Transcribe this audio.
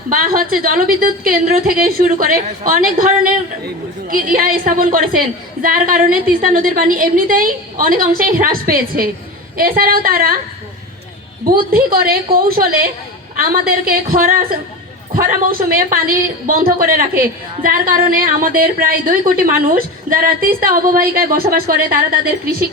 বা হচ্ছে জলবিদ্যুৎ কেন্দ্র থেকে শুরু করে অনেক ধরনের স্থাপন করেছেন, যার কারণে তিস্তা নদীর পানি এমনিতেই অনেক অংশে হ্রাস পেয়েছে। এছাড়াও তারা বুদ্ধি করে কৌশলে আমাদেরকে খরা মৌসুমে পানি বন্ধ করে রাখে, যার কারণে আমাদের প্রায় 2 কোটি মানুষ যারা তিস্তা অববাহিকায় বসবাস করে তারা তাদের কৃষি।